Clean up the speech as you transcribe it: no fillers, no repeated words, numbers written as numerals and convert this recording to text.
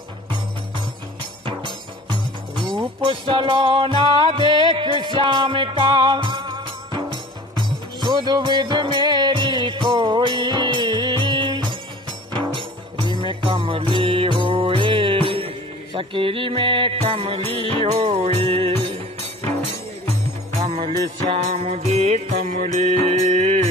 रूप सलोना देख श्याम का, सुध विध मेरी कोई। में कमली होए सकेरी में कमली होए, कमली श्याम दे कमली।